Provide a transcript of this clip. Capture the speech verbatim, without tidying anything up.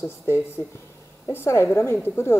Se stessi. E sarei veramente curiosa.